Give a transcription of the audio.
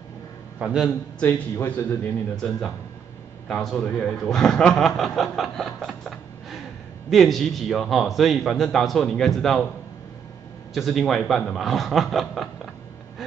反正这一题会随着年龄的增长，答错的越来越多。练习题哦，哈，所以反正答错你应该知道，就是另外一半的嘛。